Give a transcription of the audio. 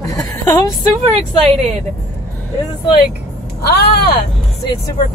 I'm super excited. This is like, it's super.